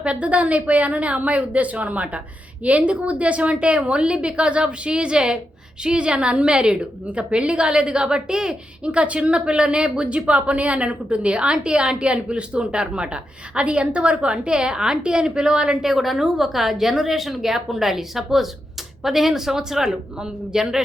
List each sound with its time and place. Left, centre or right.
0.0 s a woman's voice: right
15.9 s a woman's voice: centre